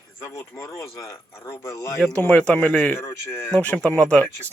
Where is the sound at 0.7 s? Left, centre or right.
Left.